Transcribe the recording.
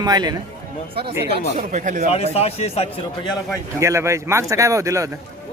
माल आहे ना? 650 रुपये खाली. 650-700 रुपये गेला पाहिजे. गेला पाहिजे. मागचा काय भाव दिला होता?